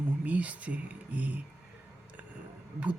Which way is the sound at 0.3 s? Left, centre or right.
Right.